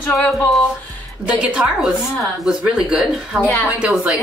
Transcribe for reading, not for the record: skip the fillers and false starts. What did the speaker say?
Enjoyable. The guitar was really good. At one point it was like.